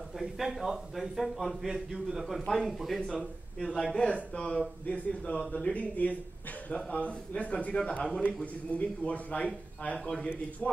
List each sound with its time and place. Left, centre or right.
0.2 s a man's voice: centre